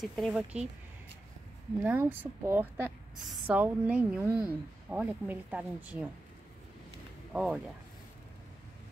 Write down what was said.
Esse trevo aqui não suporta sol nenhum. Olha como ele tá lindinho. Olha.